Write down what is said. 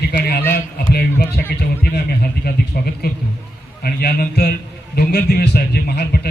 ठिकाणी आलात, आपल्या विभाग शाखेच्या वतीने आम्ही हार्दिक हार्दिक स्वागत करतो. आणि यानंतर डोंगर दिवे साहेब, जे महार.